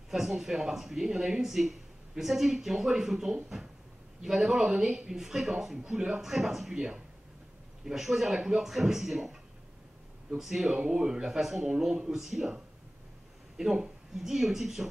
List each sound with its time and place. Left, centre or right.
0.1 s speech: centre
5.9 s a man's voice: centre
6.2 s speech: centre
6.7 s speech: centre
10.7 s speech: centre
13.6 s speech: centre